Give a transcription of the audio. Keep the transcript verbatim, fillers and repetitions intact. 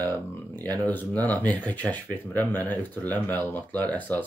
Yəni özümdən Amerika kəşf etmirəm, mənə ötürülən məlumatlar əsasında.